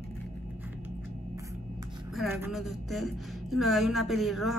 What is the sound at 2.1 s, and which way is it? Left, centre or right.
A woman's voice, centre.